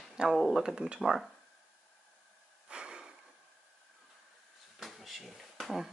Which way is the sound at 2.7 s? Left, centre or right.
Centre.